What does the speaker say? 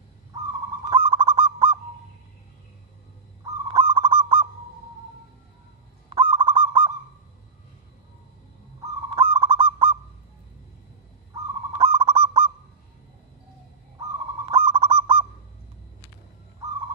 (no speech)